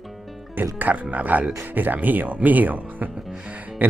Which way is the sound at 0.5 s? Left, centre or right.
Right.